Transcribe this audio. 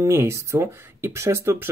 Miejscu i przez to